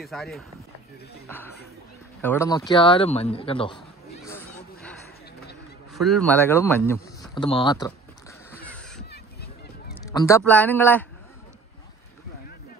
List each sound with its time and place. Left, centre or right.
0.0 s speech: centre
2.2 s speech: centre
5.9 s speech: centre
8.5 s a sound: centre
9.1 s a sound: left
10.0 s speech: centre